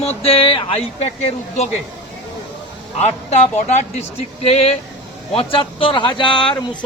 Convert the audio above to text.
মধ্যে আইপ্যাকের উদ্যোগে 8টা বর্ডার ডিস্ট্রিক্টে 75,000।